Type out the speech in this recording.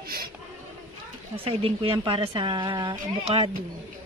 Sasaidin ko yan para sa avocado.